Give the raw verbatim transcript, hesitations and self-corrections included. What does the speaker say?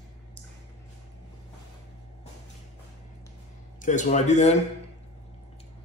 Okay, so what I do then